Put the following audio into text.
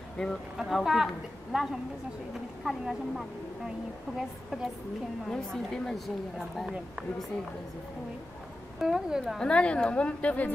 Men pa okipe w. Antouka, lajan m bezwen cheri, depi l kale lajan m pa gen anyen, près, près, kenn anyen. Menm si l te mèt jere a bal, depi se li k bezwen. Wi. Ann ale non, mwen m te vle di.